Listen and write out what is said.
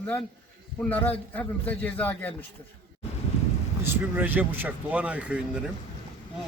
Bunlara hepimize ceza gelmiştir. İsmim Recep Uçak, Doğanay köyündenim. Bu